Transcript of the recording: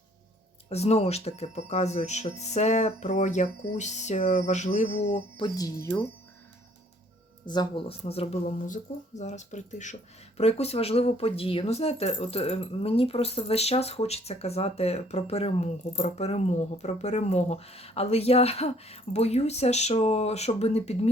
Знову ж таки, показують, що це про якусь важливу подію. Заголосно зробила музику, зараз притишу. Про якусь важливу подію. Ну, знаєте, от мені просто весь час хочеться казати про перемогу, про перемогу, про перемогу. Але я боюся, що щоб не підмінити.